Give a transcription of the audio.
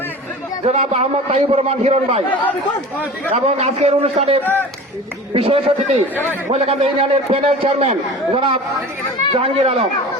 জনাব আহমদ তাইবুর রহমান হিরণ ভাই এবং আজকের অনুষ্ঠানের বিশেষ অতিথি মইলাকান্দা ইউনিয়নের প্যানেল চেয়ারম্যান জনাব জাহাঙ্গীর আলম।